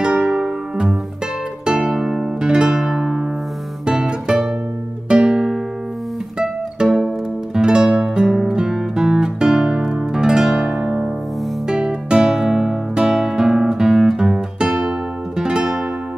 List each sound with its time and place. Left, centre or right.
0.0 s music: centre
2.4 s music: centre
8.4 s guitar: centre
11.6 s music: centre
12.9 s guitar: centre